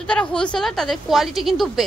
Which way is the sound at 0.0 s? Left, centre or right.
Centre.